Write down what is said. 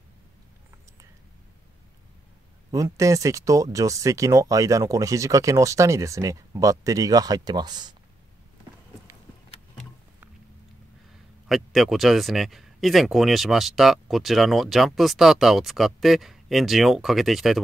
運転席と助手席の間のこの肘掛けの下にですね、バッテリーが入ってます。はい、ではこちらですね。以前購入しましたこちらのジャンプスターターを使ってエンジンをかけていきたいと